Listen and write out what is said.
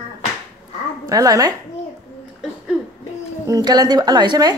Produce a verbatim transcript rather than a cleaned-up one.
อร่อยไหม อืมการันตีอร่อยใช่ไหม